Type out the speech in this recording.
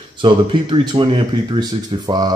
So the P320 and P365